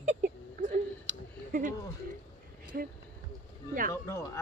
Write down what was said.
Dạ.